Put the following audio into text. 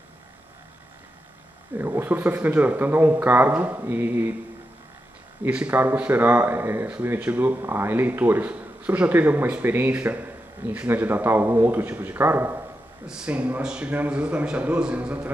O senhor está se candidatando a um cargo e esse cargo será submetido a eleitores. O senhor já teve alguma experiência em se candidatar a algum outro tipo de cargo? Sim, nós tivemos exatamente há 12 anos atrás.